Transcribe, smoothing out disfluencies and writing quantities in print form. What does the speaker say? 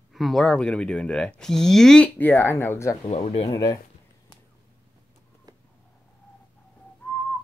What are we going to be doing today? Yeet! Yeah, I know exactly what we're doing today.